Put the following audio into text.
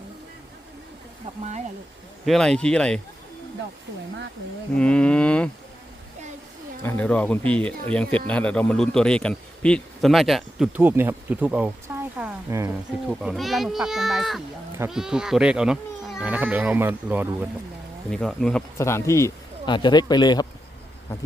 ดอกไม้เหรอลูก หรืออะไรชี้อะไร ดอกสวยมากเลย อืมอ่ะเดี๋ยวรอคุณพี่เรียงเสร็จนะเดี๋ยวเรามาลุ้นตัวเลขกัน พี่ส่วนมากจะจุดธูปนี่ครับ จุดธูปเอา ใช่ค่ะ จุดธูปเอานะ แล้วหนูปักตรงใบสีเอา ครับจุดธูปตัวเลขเอาเนาะนะครับเดี๋ยวเรามารอดูกันครับทีนี้ก็นู่นครับสถานที่อาจจะเล็กไปเลยครับ